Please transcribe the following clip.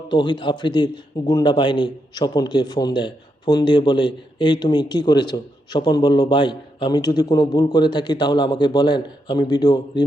তৌহিদ আফ্রিদির গুন্ডা বাহিনী স্বপনকে ফোন দেয়। ফোন দিয়ে বলে, এই তুমি কি করেছো? স্বপন বলল, ভাই আমি যদি কোনো ভুল করে থাকি তাহলে আমাকে বলেন, আমি ভিডিও।